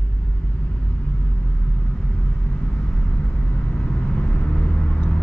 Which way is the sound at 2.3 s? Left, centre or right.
Left.